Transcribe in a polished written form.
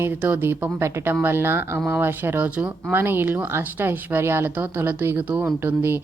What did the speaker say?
నేతితో దీపం పెట్టడం వలన అమావాస్య రోజు మన ఇల్లు అష్ట ఐశ్వర్యాలతో తొలతూగుతూ ఉంటుంది.